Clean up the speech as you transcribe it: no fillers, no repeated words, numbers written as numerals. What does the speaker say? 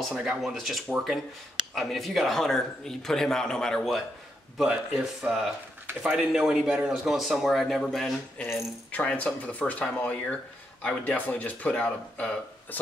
And I got one that's just working. I mean, if you got a hunter, you put him out no matter what. But if I didn't know any better and I was going somewhere I'd never been and trying something for the first time all year, I would definitely just put out